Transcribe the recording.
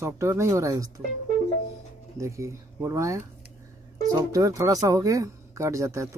Software नहीं हो रहा है दोस्तों। देखिए बोर्ड बनाया, सॉफ्टवेयर थोड़ा सा हो के कट जाता है। तो।